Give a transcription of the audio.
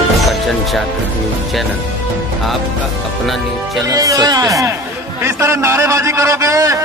का जन जागृत न्यूज चैनल, आपका अपना न्यूज चैनल सच के साथ। इस तरह नारेबाजी करोगे।